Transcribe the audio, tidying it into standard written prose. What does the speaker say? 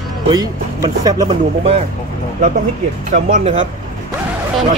เฮ้ยมันแซ่บและมันนัวมากๆเราต้องให้เกียรติแซลมอนนะครับ เติม